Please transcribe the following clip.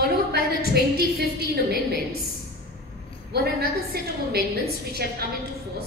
Followed by the 2015 amendments were another set of amendments which have come into force.